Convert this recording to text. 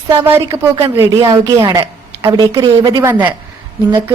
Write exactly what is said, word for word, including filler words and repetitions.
സവാരിക്ക് പോകാൻ റെഡിയാവുകയാണ്. അവിടേക്ക് രേവതി വന്ന് നിങ്ങൾക്ക്.